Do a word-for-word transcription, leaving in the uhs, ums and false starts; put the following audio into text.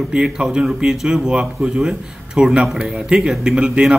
Fifty eight thousand rupees जो है वो आपको जो है छोड़ना पड़ेगा, ठीक है, मतलब देना।